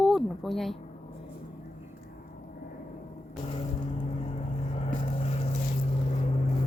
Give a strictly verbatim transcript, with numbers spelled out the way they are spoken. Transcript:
นพ่อใหญ่